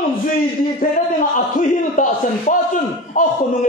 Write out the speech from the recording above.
Jui dih theina dinga athuhil tahsan pa chun akhonung